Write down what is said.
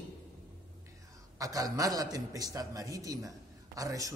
A calmar la tempestad marítima, a